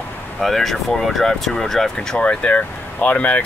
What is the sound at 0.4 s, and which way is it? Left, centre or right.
Speech, centre.